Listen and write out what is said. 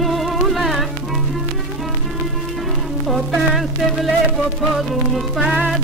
Όταν σε βλέπω πως μου.